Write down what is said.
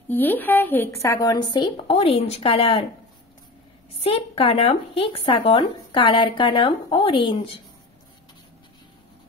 ये है hexagon shape orange colour. Shape का नाम हेक्सागोन, कलर का नाम ऑरेंज।